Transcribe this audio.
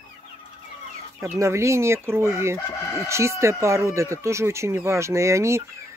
Обновление крови, и чистая порода, это тоже очень важно. И они